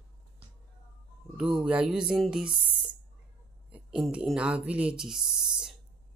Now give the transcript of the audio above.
Though we are using this in our villages.